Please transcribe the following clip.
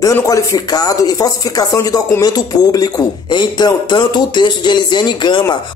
Dano qualificado e falsificação de documento público. Então, tanto o texto de Eliziane Gama